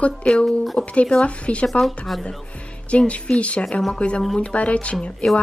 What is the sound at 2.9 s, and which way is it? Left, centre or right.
A woman's voice, left.